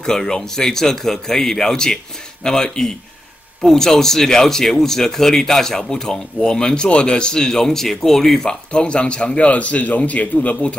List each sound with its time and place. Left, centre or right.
0.0 s speech: centre
8.5 s a man's voice: left